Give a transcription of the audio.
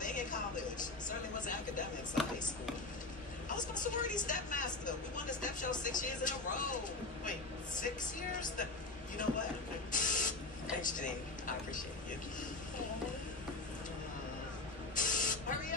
Thing in college. Certainly wasn't academics in high school. I was my sorority step master. We won the step show 6 years in a row. Wait, 6 years? That you know what? Thanks, Janine. I appreciate you. Hurry.